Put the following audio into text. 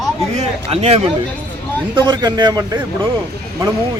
ఇది అన్యాయం అండి. ఎంతవరకు అన్యాయం అంటే ఇప్పుడు మనము